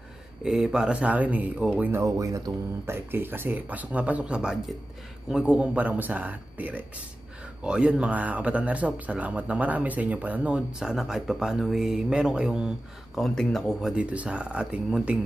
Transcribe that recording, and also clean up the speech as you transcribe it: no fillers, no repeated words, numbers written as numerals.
Eh para sa akin eh, okay na okay na tong Type K kasi pasok na pasok sa budget kung ikukumpara mo sa T-Rex. O yun mga kabataan Airsoft, salamat na marami sa inyong panonood. Sana kahit papano eh, meron kayong kaunting nakuha dito sa ating munting